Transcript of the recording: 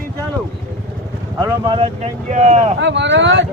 ચાલો. હાલો મહારાજ, ક્યાં ગયા? મહારાજ.